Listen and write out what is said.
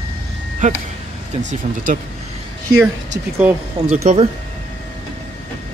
Up, you can see from the top. Here, typical on the cover.